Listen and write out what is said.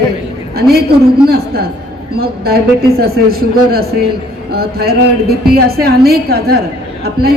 अनेक रुग्ण असतात, मग डायबेटीस असेल, शुगर असेल, थायरॉईड, BP असे अनेक आजार आपल्या.